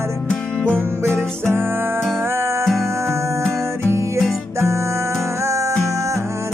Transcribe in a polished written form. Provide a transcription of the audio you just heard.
Conversar y estar.